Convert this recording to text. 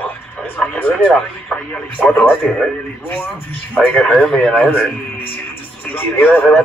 Yo tenía 4 vatios, ¿eh? Ahí en FM y en AM. Y 10 12.